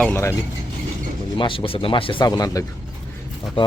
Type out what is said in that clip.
लावणार आहे मी, म्हणजे मासे बसत नाही. मासे साबण आणलं आता.